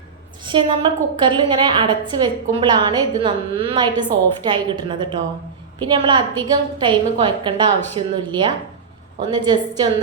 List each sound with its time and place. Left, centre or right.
0.4 s a woman's voice: centre